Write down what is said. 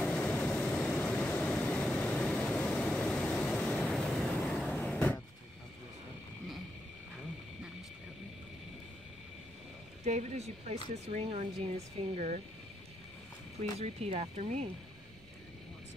David, as you place this ring on Gina's finger, please repeat after me.